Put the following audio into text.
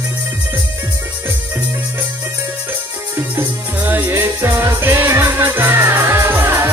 यीशु के हम गावा।